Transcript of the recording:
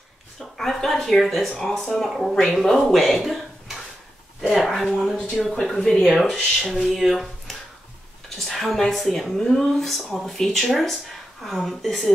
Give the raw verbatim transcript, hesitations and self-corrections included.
So I've got here this awesome rainbow wig that I wanted to do a quick video to show you just how nicely it moves, all the features. Um, this is